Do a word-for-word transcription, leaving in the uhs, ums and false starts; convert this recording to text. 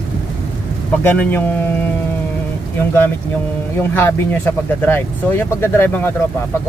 Pag ganun yung yung gamit nyo, yung hobby nyo sa pagda-drive. So yung pagda-drive mga tropa, pag